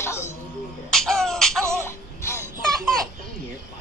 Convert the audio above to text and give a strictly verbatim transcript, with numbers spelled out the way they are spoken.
话说当年。